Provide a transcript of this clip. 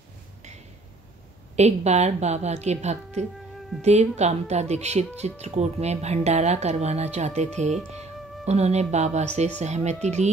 एक बार बाबा के भक्त देवकामता दीक्षित चित्रकूट में भंडारा करवाना चाहते थे। उन्होंने बाबा से सहमति ली।